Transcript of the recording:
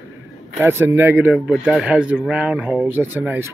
That's a negative, but that has the round holes. That's a nice